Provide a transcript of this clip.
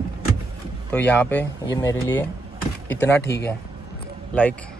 तो यहाँ पे ये मेरे लिए इतना ठीक है, लाइक।